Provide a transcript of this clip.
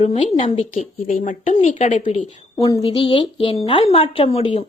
பொறுமை, நம்பிக்கை இதை மட்டும் நீ கடைபிடி. உன் விதியை என்னால் மாற்ற முடியும்.